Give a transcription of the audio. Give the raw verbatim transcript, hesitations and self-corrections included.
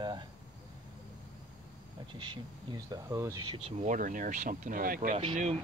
Uh, I just shoot, use the hose or shoot some water in there or something, or a brush. Got the new